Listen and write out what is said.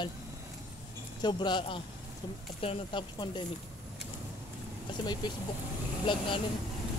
Sobra, after natapos pandemic. Kasi may Facebook vlog na ano.